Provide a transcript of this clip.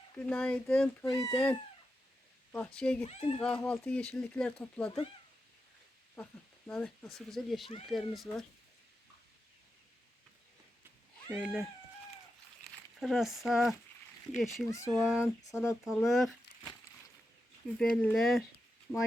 Günaydın köyden. Bahçeye gittim. Kahvaltı yeşillikler topladım. Bakın nasıl güzel yeşilliklerimiz var. Şöyle pırasa, yeşil soğan, salatalık, biberler.